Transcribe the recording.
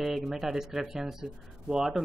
Meta descriptions वो auto.